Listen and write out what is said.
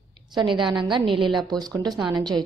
So నిదానంగా నీళ్ళు ఇలా పోసుకుంటూ స్నానం చేయొచ్చు.